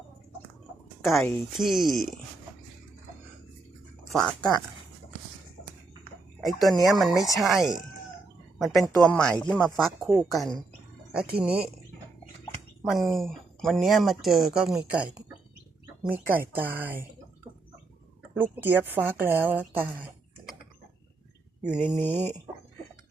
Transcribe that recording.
ไก่ที่ ฟักอะ ไอตัวเนี้ยมันไม่ใช่ มันเป็นตัวใหม่ที่มาฟักคู่กัน แล้วทีนี้ มันวันนี้มาเจอก็มีไก่ตาย ลูกเจี๊ยบฟักแล้วแล้วตาย อยู่ในนี้